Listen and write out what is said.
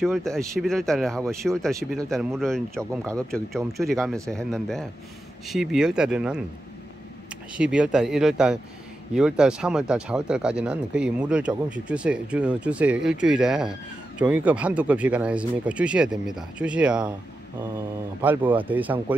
10월 달, 11월 달에 하고 10월 달, 11월 달에 물을 조금 가급적 조금 줄여가면서 했는데 12월 달에는 12월 달, 1월 달, 2월 달, 3월 달, 4월 달까지는 거의 물을 조금씩 주세요. 일주일에 종이컵 한두 컵씩 하나 있습니까? 주셔야 됩니다. 주셔야 발브가 더 이상